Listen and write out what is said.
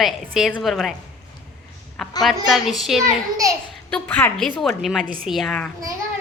Says बरोबर आहे. आप्पाचा विषय नाही. तू फाडलीस ओढणी माझी सिया. नाही.